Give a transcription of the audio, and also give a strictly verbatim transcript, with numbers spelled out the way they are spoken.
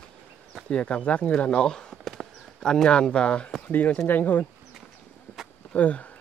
Thì cảm giác như là nó ăn nhàn và đi nó sẽ nhanh hơn. Ừ.